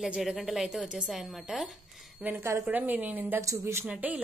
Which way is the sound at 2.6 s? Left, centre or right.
Right.